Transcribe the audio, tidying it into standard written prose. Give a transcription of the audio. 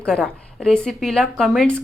करा, रेसिपीला कमेंट्स.